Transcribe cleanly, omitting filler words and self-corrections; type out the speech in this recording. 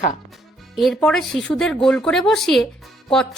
এরপরে শিশুদের গোল করে বসিয়ে।